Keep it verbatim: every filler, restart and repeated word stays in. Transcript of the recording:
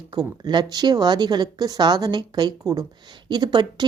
லட்சியவாதிகளுக்கு சாதனை கைகூடும். இது பற்றி.